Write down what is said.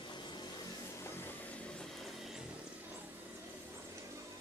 (no speech)